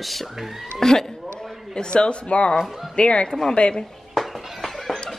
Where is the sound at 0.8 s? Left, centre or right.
Centre.